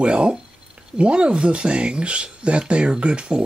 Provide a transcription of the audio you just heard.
Well, one of the things that they are good for